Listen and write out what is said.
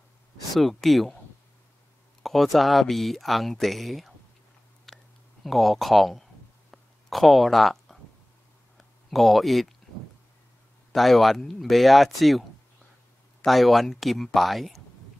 49，古早味红茶。50，苦力。51，台湾麦仔酒，台湾金牌。